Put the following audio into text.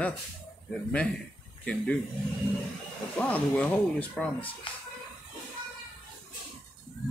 Nothing that man can do. The Father will hold his promises.